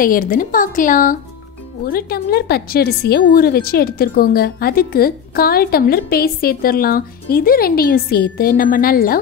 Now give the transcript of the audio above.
செய்யறதுன்னு பார்க்கலாம். ஒரு டம்ளர் பச்சரிசியை ஊற வச்சு எடுத்துருக்கோங்க. அதுக்கு 1/4 டம்ளர் பேஸ்ட் சேர்த்துடலாம். இது ரெண்டையும் சேர்த்து நம்ம நல்லா